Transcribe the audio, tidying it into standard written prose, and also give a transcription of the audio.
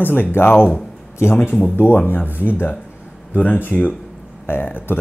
Legal, que realmente mudou a minha vida durante toda